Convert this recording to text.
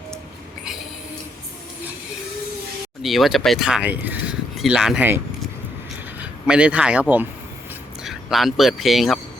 พอดีว่าจะไปถ่าย ที่ร้านให้ ไม่ได้ถ่ายครับผม ร้านเปิดเพลงครับ